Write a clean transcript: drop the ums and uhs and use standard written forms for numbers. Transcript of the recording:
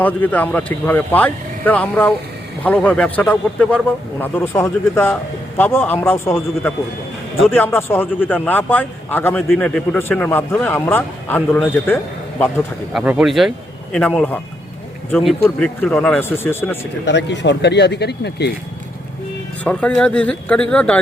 সহযোগিতা আমরা ঠিকভাবে পাই, তাহলে আমরাও ভালোভাবে ব্যবসাটাও করতে পারবো, ওনাদেরও সহযোগিতা পাবো, আমরাও সহযোগিতা করব। যদি আমরা সহযোগিতা না পাই, আগামী দিনে ডেপুটেশনের মাধ্যমে আমরা আন্দোলনে যেতে বাধ্য থাকিব। আপনার পরিচয়? এনামুল হক, জঙ্গিপুর ব্রিকফিল্ড ওনার অ্যাসোসিয়েশনের সেক্রেটারি। তারা কি সরকারি আধিকারিক না কে? সরকারি আধিকারিকরা।